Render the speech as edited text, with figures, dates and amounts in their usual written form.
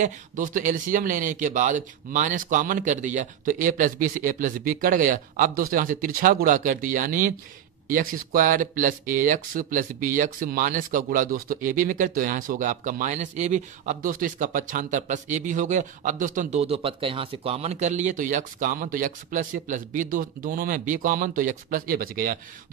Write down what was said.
दोस्तों एलसीएम लेने के बाद माइनस कॉमन कर दिया तो ए प्लस बी से ए plus B cut गया। अब दोस्तों यहाँ से तिरछा गुणा कर दिया, यानी x square plus a x plus b x minus का गुणा दोस्तों ए बी में करते तो यहाँ से होगा आपका minus A B. अब दोस्तों इसका पक्षांतर plus A B हो गया। अब दोस्तों दो दो पद का यहाँ से कॉमन कर लिए तो एक्स कॉमन तो x plus a plus b दोनों में बी कॉमन तो एक्स प्लस ए बच गया।